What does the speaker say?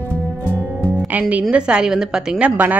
And இந்த சாரீ வந்து பார்த்தீங்கன்னா.